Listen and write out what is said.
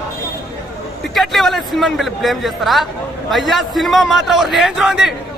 టికెట్లు ఇవ్వలేదు సినిమాని బ్లేమ్ చేస్తారా? భయ్యా సినిమా మాత్రం రేంజ్ లో ఉంది.